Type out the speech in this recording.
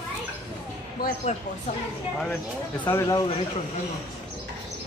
Voy por pozole. A ver, está del lado derecho entrando.